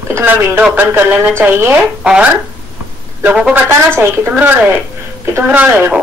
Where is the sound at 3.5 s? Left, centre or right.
Right.